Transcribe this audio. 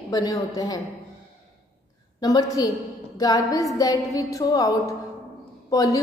बने होते हैं। Number 3, garbage that we throw out pollute।